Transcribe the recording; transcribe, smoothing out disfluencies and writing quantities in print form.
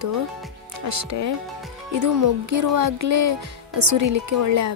ಅಷ್ಟೇ. ಇದು ಮೊಗ್ಗಿರುವಾಗಲೇ ಸುರಿಲಿಕ್ಕೆ ಒಳ್ಳೆ.